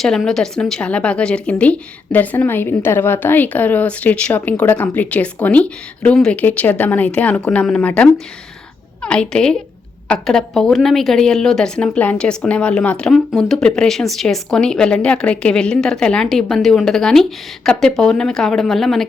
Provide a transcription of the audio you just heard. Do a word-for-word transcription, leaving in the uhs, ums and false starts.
చలంలో దర్శనం చాలా బాగా జరిగింది. దర్శనం అయిన తర్వాత ఇక స్ట్రీట్ షాపింగ్ కూడా కంప్లీట్ చేసుకొని రూమ్ వెకేట్ చేద్దామని అయితే అనుకున్నామన్నమాట. అయితే అక్కడ పౌర్ణమి గడియల్లో దర్శనం ప్లాన్ చేసుకునే వాళ్ళు మాత్రం ముందు ప్రిపరేషన్స్ చేసుకొని వెళ్ళండి. అక్కడికి వెళ్ళిన తర్వాత ఎలాంటి ఇబ్బంది ఉండదు. కానీ కాకపోతే పౌర్ణమి కావడం వల్ల మనకి.